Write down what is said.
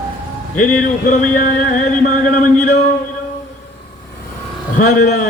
ഇനിയൊരു ഉഖ്റവിയായ ആലിമാകണമെങ്കിലോ മഹാനരായ